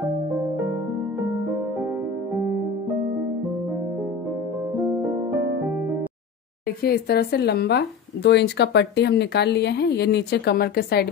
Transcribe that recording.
देखिए इस तरह से लंबा 2 इंच का पट्टी हम निकाल लिए हैं। ये नीचे कमर के साइड।